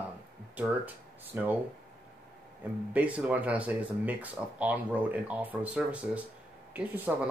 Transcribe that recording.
dirt, snow. And basically what I'm trying to say is a mix of on-road and off-road services. Get yourself an